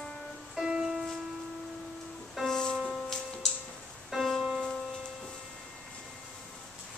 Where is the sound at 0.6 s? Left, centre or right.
Centre.